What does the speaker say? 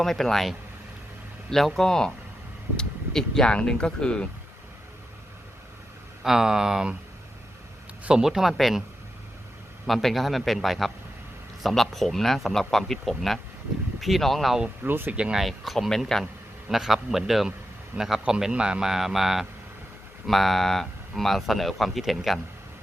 ไม่เป็นไร แล้วก็ อีกอย่างหนึ่งก็คือ สมมุติถ้ามันเป็นก็ให้มันเป็นไปครับ สำหรับผมนะสำหรับความคิดผมนะ พี่น้องเรารู้สึกยังไงคอมเมนต์กันนะครับ เหมือนเดิมนะครับคอมเมนต์ มาเสนอความคิดเห็นกัน